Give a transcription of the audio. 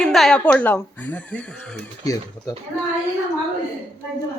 কিন্তু আয়া পড়লাম। না, ঠিক আছে, কি আছে হঠাৎ।